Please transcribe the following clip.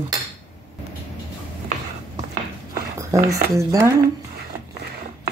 Crust is done.